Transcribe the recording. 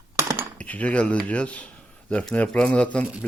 İçecek elde edeceğiz. Defne yaprağını zaten.